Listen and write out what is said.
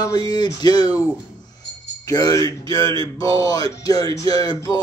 You do. Dirty, dirty boy, dirty, dirty boy.